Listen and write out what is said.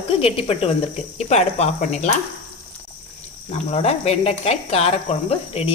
கெட்டிப்பட்டு வந்திருக்கு. இப்போ அடுப்பு ஆஃப் பண்ணிடலாம். நம்மளோட வெண்டைக்காய் காரக்குழம்பு ரெடி.